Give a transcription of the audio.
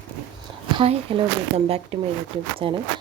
Hi, hello, welcome back to my YouTube channel.